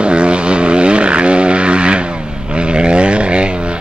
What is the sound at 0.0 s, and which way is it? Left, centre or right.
Vehicle, right.